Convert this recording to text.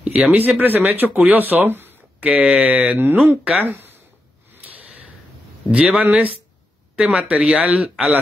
Y a mí siempre se me ha hecho curioso que nunca llevan este material a la